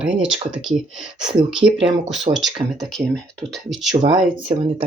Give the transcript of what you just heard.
Варенячко, такі сливки прямо кусочками такими. Тут відчуваються вони так.